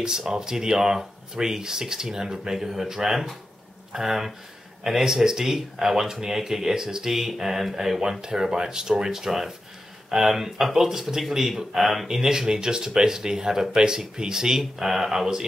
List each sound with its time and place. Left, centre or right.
0.3 s speech: centre
7.1 s speech: centre
12.2 s speech: centre